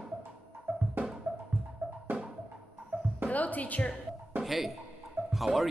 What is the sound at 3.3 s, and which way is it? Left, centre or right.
Speech, left.